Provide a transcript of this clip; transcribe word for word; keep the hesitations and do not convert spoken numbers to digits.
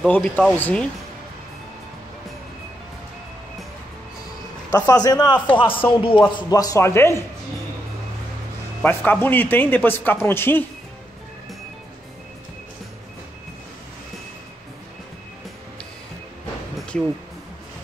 Do orbitalzinho. Tá fazendo a forração do, do assoalho dele? Vai ficar bonito, hein? Depois que ficar prontinho. Aqui o...